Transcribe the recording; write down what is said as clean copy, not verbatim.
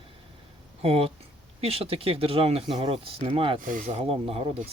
От. Більше таких державних нагород немає, та й загалом нагороди.